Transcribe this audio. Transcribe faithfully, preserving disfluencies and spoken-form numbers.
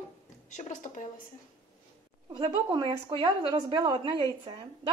щоб розтопилося. В глибоку миску я розбила одне яйце.